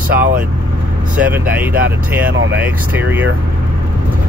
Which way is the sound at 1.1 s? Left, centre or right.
Centre.